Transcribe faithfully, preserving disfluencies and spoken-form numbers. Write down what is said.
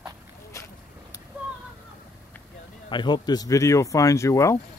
I hope this video finds you well.